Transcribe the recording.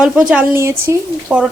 অল্প চাল নিয়েছি, পরোটা।